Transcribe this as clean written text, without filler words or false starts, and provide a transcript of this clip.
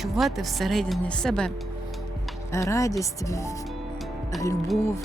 Відчувати всередині себе радість, любов.